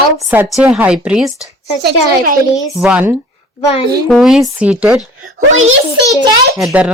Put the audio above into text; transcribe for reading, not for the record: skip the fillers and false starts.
Such a high priest, Such a high priest, one one who is seated who is seated at the